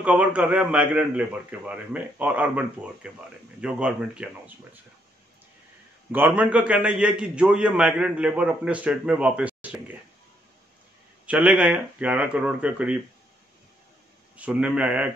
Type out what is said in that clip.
Cover कर रहे हैं माइग्रेंट लेबर के बारे में और अर्बन पुअर के बारे में, जो गवर्नमेंट की अनाउंसमेंट्स है। गवर्नमेंट का कहना यह है कि जो ये माइग्रेंट लेबर अपने स्टेट में वापस आएंगे, चले गए हैं 11 करोड़ के करीब, सुनने में आया है।